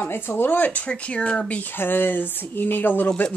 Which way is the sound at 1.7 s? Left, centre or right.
Left.